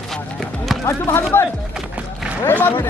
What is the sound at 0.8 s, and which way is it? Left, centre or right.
Speech, left.